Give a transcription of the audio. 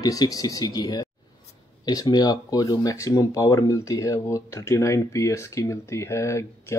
86 cc की है। इसमें आपको जो मैक्सिमम पावर मिलती है वो 39 PS की मिलती है।